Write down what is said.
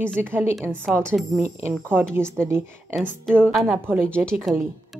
Physically insulted me in court yesterday and still unapologetically.